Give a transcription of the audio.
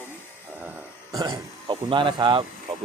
ขอบคุณมากนะครับขอบคุณ